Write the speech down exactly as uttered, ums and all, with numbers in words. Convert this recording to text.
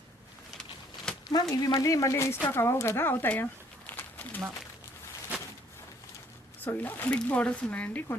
Ma'am, ఇవి మళ్ళీ మళ్ళీ రీస్టాక్ అవ్వవు కదా, అవుతాయా? సో ఇలా బిగ్ బార్డర్స్ ఉన్నాయండి కొన్ని.